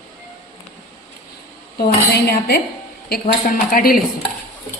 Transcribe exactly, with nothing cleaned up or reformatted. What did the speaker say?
તો આ દહીંને આપણે એક વાસણમાં કાઢી લઈશું.